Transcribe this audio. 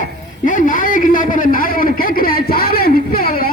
ஏன் நாயை கிண்டல் பண்ற? நாயை உனக்கு கேட்கிறேன், சாராயம் விற்கிறாங்களா?